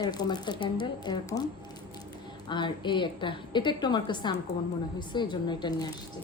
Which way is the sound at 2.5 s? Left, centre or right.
Centre.